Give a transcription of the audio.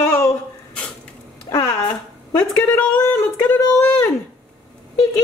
Let's get it all in. Let's get it all in.